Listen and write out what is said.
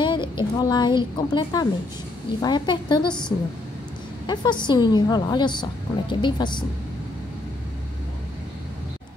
Enrolar ele completamente. E vai apertando assim, ó. É facinho de enrolar, olha só como é que é bem facinho.